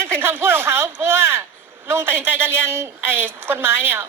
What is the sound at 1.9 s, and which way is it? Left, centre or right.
A woman's voice, right.